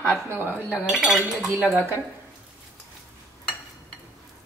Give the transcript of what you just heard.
हाथ में ऑयल लगा कर, ऑयल या घी लगाकर।